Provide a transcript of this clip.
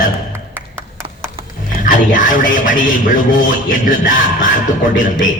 அது யாருடைய மடியில் விழுமோ என்று நான் பார்த்துக் கொண்டிருந்தேன்.